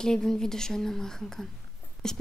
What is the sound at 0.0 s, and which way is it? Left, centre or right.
Speech, centre.